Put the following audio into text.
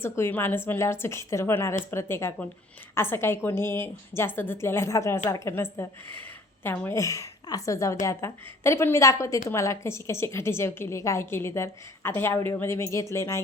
चुकवी माणूस म्हणल्यावर चुकी तर होणारच प्रत्येकाकडून. असं काही कोणी जास्त धुतलेल्या तांदळासारखं नसतं, त्यामुळे असं जाऊ द्या आता. तरी पण मी दाखवते तुम्हाला कशी कशी काठी शेव केली, काय केली. तर आता ह्या व्हिडिओमध्ये मी घेतले नाही.